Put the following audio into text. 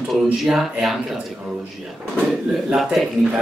Ontologia è anche la tecnologia. La tecnica.